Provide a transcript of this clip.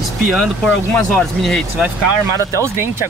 Espiando por algumas horas, mini haters. Vai ficar armado até os dentes.